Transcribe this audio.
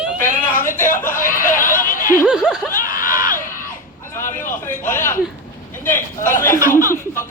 Pero nakangiti ako. Sabi mo, wala. Hindi. Sabi ko, pag